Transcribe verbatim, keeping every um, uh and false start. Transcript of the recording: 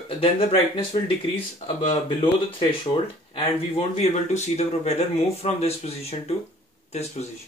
Then the brightness will decrease uh, below the threshold and we won't be able to see the propeller move from this position to this position.